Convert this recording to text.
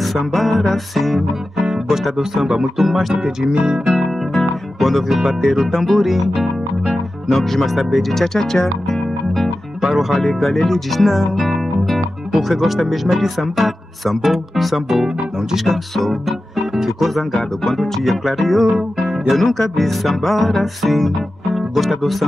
Sambar assim, gosta do samba muito mais do que de mim. Quando ouviu bater o tamborim, não quis mais saber de tchá-tchá-tchá. Para o rally ele diz não, porque gosta mesmo é de sambar. Sambou, sambou, não descansou. Ficou zangado quando o dia clareou. Eu nunca vi sambar assim. Gosta do samba.